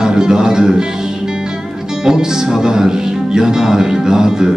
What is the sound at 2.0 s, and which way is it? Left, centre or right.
Speech, centre.